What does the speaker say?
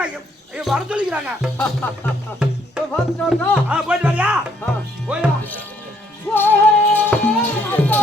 ஐயோ, வர சொல்லிக்கிறாங்க. போயிட்டு வரியா? போயா.